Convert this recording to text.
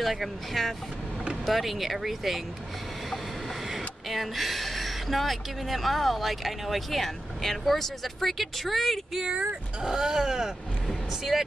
Like I'm half butting everything and not giving them all like I know I can. And of course there's a freaking train here. Ugh. See that?